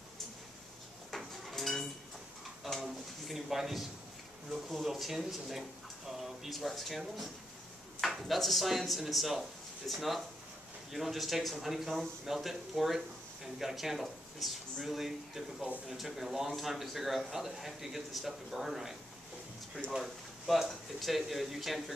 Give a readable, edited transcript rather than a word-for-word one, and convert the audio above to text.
And you can even buy these real cool little tins and make beeswax candles. That's a science in itself. It's not, you don't just take some honeycomb, melt it, pour it, and you got a candle. It's really difficult, and it took me a long time to figure out how the heck do you get this stuff to burn right. It's pretty hard. But you can figure